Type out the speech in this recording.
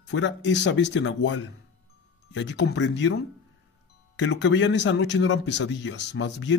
Fuera esa bestia nahual. Y allí comprendieron que lo que veían esa noche no eran pesadillas, más bien.